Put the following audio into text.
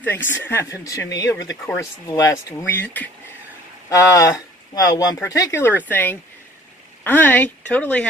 Things happened to me over the course of the last week. Well, one particular thing, I totally